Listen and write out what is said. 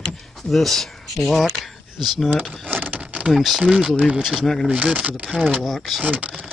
This lock is not going smoothly, which is not going to be good for the PowerLock, so